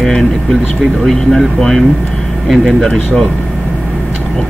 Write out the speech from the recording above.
And it will display the original poem and then the result.